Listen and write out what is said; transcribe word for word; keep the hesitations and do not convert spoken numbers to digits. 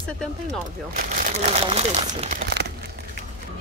setenta e nove, ó. Vou levar um desse.